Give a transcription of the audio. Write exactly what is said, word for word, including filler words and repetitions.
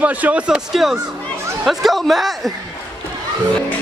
Come on, show us those skills. Let's go, Matt.